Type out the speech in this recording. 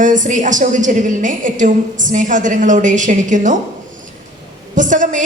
ശ്രീ അശോകൻ ചെരുവിലിനെ ഏറ്റവും സ്നേഹാദരങ്ങളോടെ ക്ഷണിക്കുന്നു. പുസ്തകം.